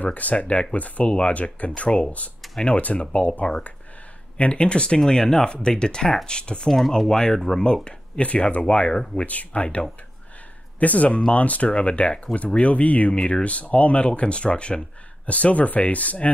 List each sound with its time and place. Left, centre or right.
0.0 s speech: left
6.7 s speech: centre
7.1 s speech: centre
8.5 s speech: left
11.1 s speech: left